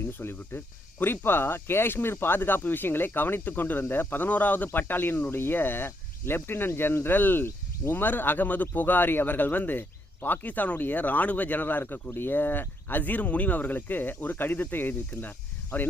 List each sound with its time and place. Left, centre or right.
0.0 s speech: left